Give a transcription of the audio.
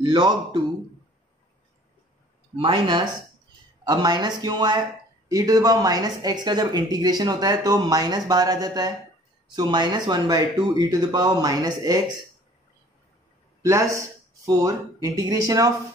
Log 2 minus, अब minus क्यों हुआ है, e to the power minus x का जब इंटीग्रेशन होता है तो माइनस बाहर आ जाता है, so minus 1 by 2 e to the power minus x plus 4 integration of।